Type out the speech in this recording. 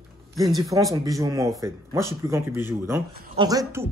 Il y a une différence entre Bijou et moi, en fait. Moi, je suis plus grand que Bijou. Donc, en vrai, tout.